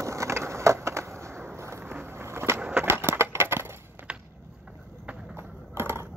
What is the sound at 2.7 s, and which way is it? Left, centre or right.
Crushing, right.